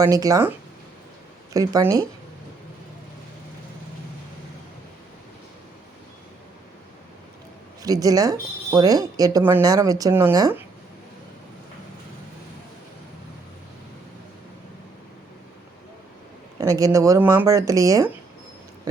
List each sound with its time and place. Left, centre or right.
0.0 s speech: centre
1.5 s speech: centre
7.8 s speech: centre
16.6 s speech: centre